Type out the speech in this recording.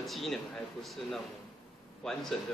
机能还不是那么完整的。